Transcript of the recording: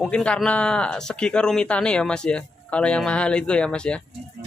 Mungkin karena segi kerumitannya ya Mas ya. Kalau yang mahal itu ya Mas ya.